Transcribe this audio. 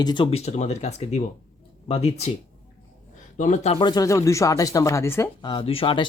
যে 24টা তোমাদের আজকে দিব বা দিচ্ছি। তো আমরা তারপরে চলে যাবো 228 নম্বর হাদিসে। 228।